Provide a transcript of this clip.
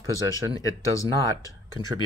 Position, it does not contribute.